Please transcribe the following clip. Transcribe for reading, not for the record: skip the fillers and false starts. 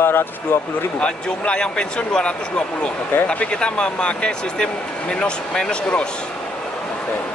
220 ribu. Jumlah yang pensiun 220. Oke. Tapi kita memakai sistem minus minus gross. Oke.